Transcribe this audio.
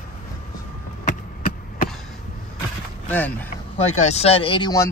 Then, like I said, 81.